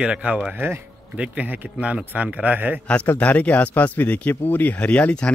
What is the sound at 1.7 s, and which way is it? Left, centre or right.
Speech, right.